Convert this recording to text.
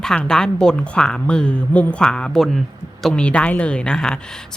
ทางด้านบนขวามือ มุมขวาบนตรงนี้ได้เลยนะคะ